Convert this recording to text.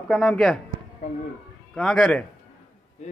आपका नाम क्या है? कहाँ घर है?